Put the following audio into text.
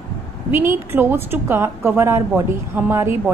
We need clothes to cover our body. हमारी body.